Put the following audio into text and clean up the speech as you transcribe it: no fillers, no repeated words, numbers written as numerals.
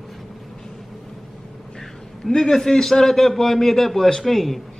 Nigga said he shot at that boy and made that boy scream.